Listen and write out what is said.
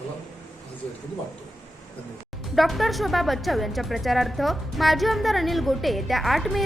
आज या ठिकाणी वाटतो. धन्यवाद. डॉक्टर शोभा बच्छाव यांच्या प्रचारार्थ माजी आमदार अनिल गोटे येत्या 8 मे.